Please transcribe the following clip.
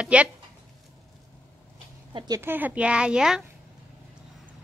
Thịt vịt. Thịt vịt hay thịt gà vậy á?